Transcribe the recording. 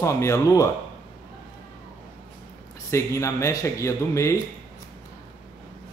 Uma meia lua, seguindo a mecha guia do meio.